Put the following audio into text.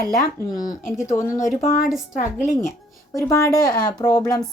അല്ല, എനിക്ക് തോന്നുന്നു ഒരുപാട് സ്ട്രഗിളിങ്, ഒരുപാട് പ്രോബ്ലംസ്.